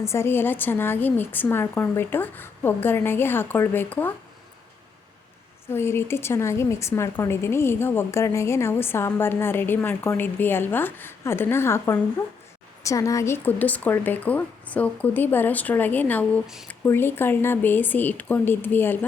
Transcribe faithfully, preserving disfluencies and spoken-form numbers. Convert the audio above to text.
ಒಂದ್ಸರಿ ಎಲ್ಲ ಚೆನ್ನಾಗಿ ಮಿಕ್ಸ್ ಮಾಡ್ಕೊಂಡ್ಬಿಟ್ಟು ಒಗ್ಗರಣೆಗೆ ಹಾಕ್ಕೊಳ್ಬೇಕು. ಸೊ ಈ ರೀತಿ ಚೆನ್ನಾಗಿ ಮಿಕ್ಸ್ ಮಾಡ್ಕೊಂಡಿದ್ದೀನಿ. ಈಗ ಒಗ್ಗರಣೆಗೆ ನಾವು ಸಾಂಬಾರನ್ನ ರೆಡಿ ಮಾಡ್ಕೊಂಡಿದ್ವಿ ಅಲ್ವಾ, ಅದನ್ನು ಹಾಕ್ಕೊಂಡು ಚೆನ್ನಾಗಿ ಕುದಿಸ್ಕೊಳ್ಬೇಕು. ಸೊ ಕುದಿ ಬರೋಷ್ಟರೊಳಗೆ ನಾವು ಹುರುಳಿಕಾಳನ್ನ ಬೇಯಿಸಿ ಇಟ್ಕೊಂಡಿದ್ವಿ ಅಲ್ವಾ.